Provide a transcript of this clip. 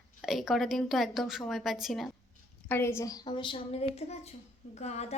এই কটা দিন তো একদম সময় পাচ্ছি না। আর এই যে আমার সামনে দেখতে পাচ্ছ গাদা।